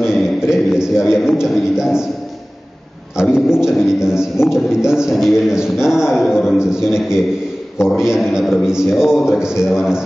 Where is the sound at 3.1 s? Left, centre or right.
Centre.